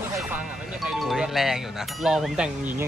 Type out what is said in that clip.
มีใครฟังอ่ะ ไม่มีใครดู โอ้ยแรงอยู่นะ รอผมแต่งหญิง